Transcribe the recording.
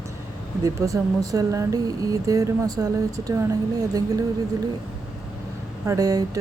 ഇതിപ്പോൾ സമൂസ അല്ലാണ്ട് ഇതേ ഒരു മസാല വെച്ചിട്ട് വേണമെങ്കിൽ ഏതെങ്കിലും ഒരു ഇതിൽ അടയായിട്ട്.